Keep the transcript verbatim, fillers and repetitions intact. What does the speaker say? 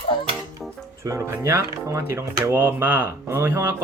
조현우 봤냐? 형한테 이런 거 배워, 엄마. 어, 형아.